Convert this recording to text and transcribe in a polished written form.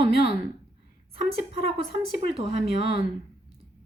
그러면 38하고 30을 더하면